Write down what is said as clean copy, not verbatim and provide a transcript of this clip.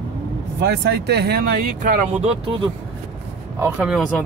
Vai sair terreno aí, cara. Mudou tudo. Olha o caminhãozão.